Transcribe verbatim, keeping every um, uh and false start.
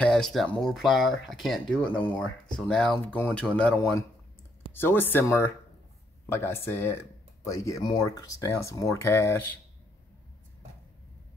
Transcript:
Cash stamp multiplier. I can't do it no more. So now I'm going to another one. So it's similar, like I said, but you get more stamps, more cash.